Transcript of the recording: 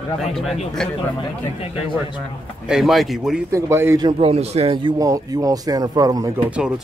Thank you, man. Great work, man. Hey, Mikey, what do you think about Adrien Broner saying you won't stand in front of him and go toe to